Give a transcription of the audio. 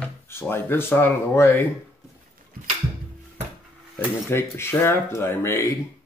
Slide this out of the way. I can take the shaft that I made.